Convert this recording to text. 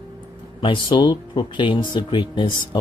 My soul proclaims the greatness of